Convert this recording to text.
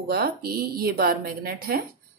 होगा कि ये बार मैग्नेट है।